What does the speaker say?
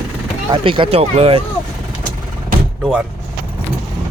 ไปปิดกระจกเลย ด่วน